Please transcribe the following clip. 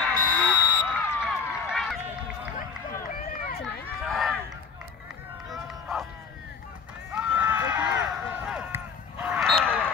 Tonight?